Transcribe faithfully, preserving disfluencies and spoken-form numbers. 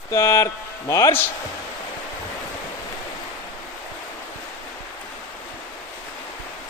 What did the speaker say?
Старт. Марш!